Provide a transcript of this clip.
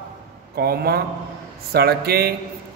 Comma सड़कें।